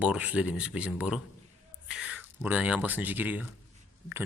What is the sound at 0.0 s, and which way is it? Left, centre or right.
Speech, centre.